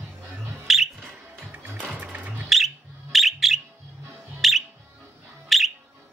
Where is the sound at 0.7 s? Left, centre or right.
Centre.